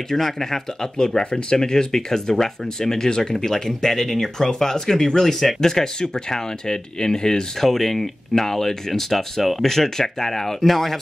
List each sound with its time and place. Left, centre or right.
0.2 s speech: centre
0.9 s speech: left
7.6 s speech: centre